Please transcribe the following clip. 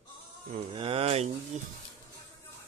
Ay.